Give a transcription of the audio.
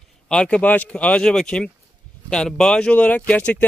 Arka ağaca bakayım. Yani bağcı olarak gerçekten.